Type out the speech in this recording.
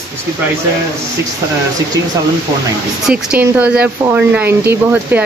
इसकी प्राइस है 16,490। 16,490, बहुत प्यारा।